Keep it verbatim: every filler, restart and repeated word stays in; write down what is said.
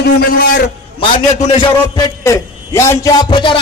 उमेदवार मान्य दुनेश्वर पेठे यांच्या प्रचार.